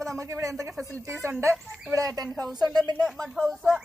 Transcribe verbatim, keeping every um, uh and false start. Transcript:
നമുക്കിവിടെ എന്തൊക്കെ ഫെസിലിറ്റീസ് ഉണ്ട്? ഇവിടെ ടെന്റ് ഹൗസ് ഉണ്ട്, പിന്നെ മഡ് ഹൗസ്.